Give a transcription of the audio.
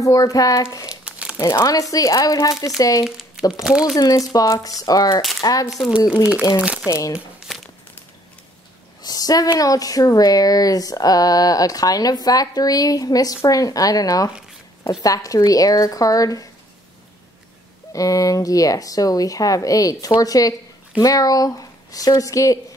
Pack. And honestly, I would have to say the pulls in this box are absolutely insane. 7 ultra rares, a kind of factory misprint, I don't know, a factory error card. And yeah, so we have a Torchic, Marill, Surskit,